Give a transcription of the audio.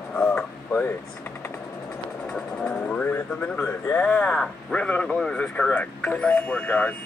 Please. Rhythm and blues. Yeah. Rhythm and blues is correct. Nice work, guys.